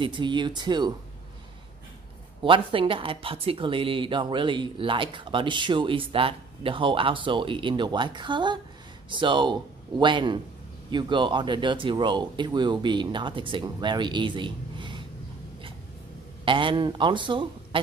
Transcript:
To you too. One thing that I particularly don't really like about this shoe is that the whole outsole is in the white color. So when you go on the dirty road, it will be noticing very easy. And also, I